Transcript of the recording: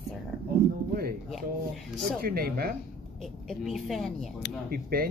Her. Oh, no way. Yeah. So, what's your name, ma'am? Epifania. Epifania.